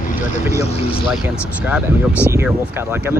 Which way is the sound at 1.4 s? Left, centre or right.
Centre.